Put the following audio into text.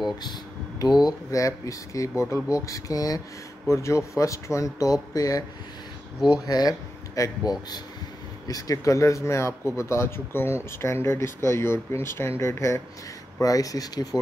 Box. दो rap इसके bottle box के हैं और जो first one top पे है वो है एग बॉक्स। इसके कलर्स मैं आपको बता चुका हूँ। स्टैंडर्ड इसका यूरोपियन स्टैंडर्ड है। प्राइस इसकी।